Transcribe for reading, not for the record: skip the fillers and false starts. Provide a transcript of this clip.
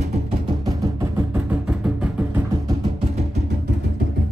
(no speech)